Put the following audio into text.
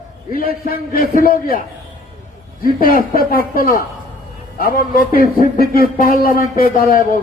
Election গেছিল গিয়া, জিতে আসতে পারতো না। এবং লতিফ সিদ্দিকী পার্লামেন্টে দাঁড়ায়।